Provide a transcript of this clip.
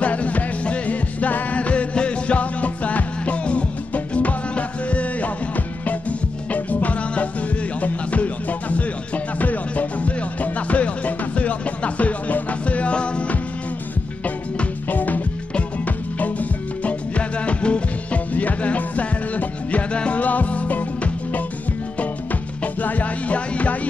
44 tysiące. Już pora na Syjon, już pora na Syjon, na Syjon, na Syjon, na Syjon, na Syjon, na Syjon, na Syjon, na Syjon, na Syjon. Jeden Bóg, jeden cel, jeden los. Dla ja, ja, ja.